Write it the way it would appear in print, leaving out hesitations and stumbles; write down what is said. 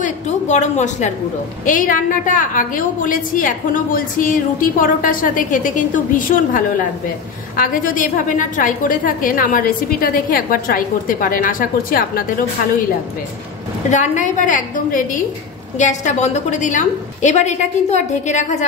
একটু গরম মশলার গুঁড়ো। এই রান্নাটা আগেও বলেছি, এখনও বলছি, রুটি পরোটার সাথে খেতে কিন্তু ভীষণ ভালো লাগবে। আগে যদি এভাবে না ট্রাই করে থাকেন, আমার রেসিপিটা দেখে একবার ট্রাই করতে পারেন, আশা করছি আপনাদেরও ভালোই লাগবে। রান্না এবার একদম রেডি। গ্যাসটা বন্ধ করে দিলাম। এবার এটা কিন্তু আর ঢেকে রাখা যাবে।